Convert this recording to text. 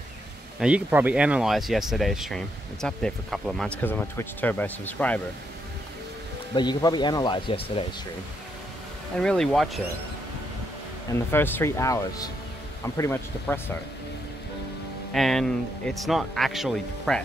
Now you could probably analyze yesterday's stream. It's up there for a couple of months because I'm a Twitch Turbo subscriber. But you could probably analyze yesterday's stream and really watch it. And the first 3 hours, I'm pretty much depresso. And it's not actually depressed.